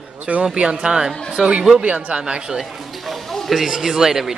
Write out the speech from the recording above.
So he won't be on time. So he will be on time, actually. Because he's late every